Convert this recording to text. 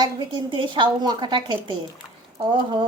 লাগবে কিন্তু এই সাবু মাখাটা খেতে। ওহো।